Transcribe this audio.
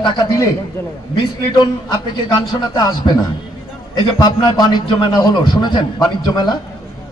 টাকা দিলে মিস লিটন আপনাকে গান শোনাতে আসবে না। এই যে পাবনায় বাণিজ্য মেলা হলো, শুনেছেন বাণিজ্য মেলা?